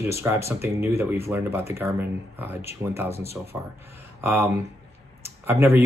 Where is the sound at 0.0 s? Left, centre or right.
Centre.